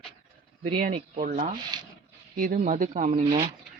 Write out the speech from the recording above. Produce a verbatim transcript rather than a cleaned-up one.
பிரியாணிக்கு போடலாம். இது மது காமனிங்க.